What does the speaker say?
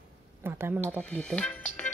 Matanya melotot gitu.